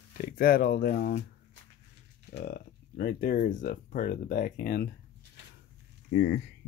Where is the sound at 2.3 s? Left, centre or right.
Left.